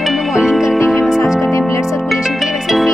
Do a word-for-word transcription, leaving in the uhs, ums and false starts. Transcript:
हम लोग ऑयलिंग करते हैं, मसाज करते हैं ब्लड सर्कुलेशन के लिए, वैसे।